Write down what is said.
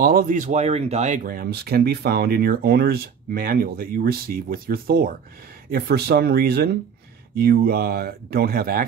All of these wiring diagrams can be found in your owner's manual that you receive with your Thor. If for some reason you don't have